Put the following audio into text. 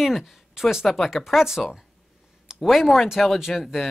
Twist up like a pretzel. Way more intelligent than